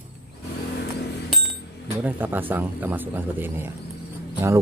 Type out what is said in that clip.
Kemudian kita pasang, kita masukkan seperti ini ya. Jangan lupa.